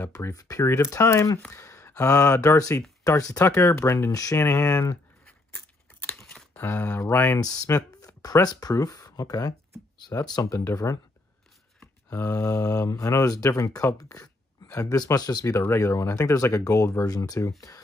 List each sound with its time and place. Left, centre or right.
0.3 s speech: left
3.0 s speech: left
3.3 s speech: left
4.1 s speech: left
4.4 s speech: left
6.6 s speech: left
7.3 s speech: left
8.7 s speech: left
10.8 s speech: left
13.9 s a sound: left
15.1 s speech: left
15.8 s speech: left